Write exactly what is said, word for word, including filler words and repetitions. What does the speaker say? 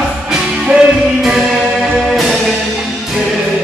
En mi mente.